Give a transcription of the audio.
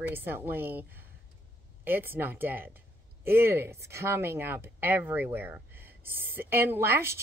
Recently, it's not dead. It is coming up everywhere. And last